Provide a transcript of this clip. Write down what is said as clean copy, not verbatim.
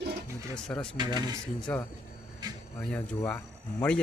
મિત્રો, સરસ મજાનું સીન છે, અહીંયા જોવા મળી.